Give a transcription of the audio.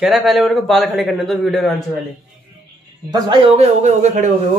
कह रहा है पहले मेरे को बाल खड़े करने दो वीडियो में आने से पहले। बस भाई हो गए हो गए हो गए, खड़े हो गए।